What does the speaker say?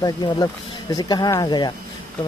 था कि मतलब जैसे कहाँ आ गया। तो।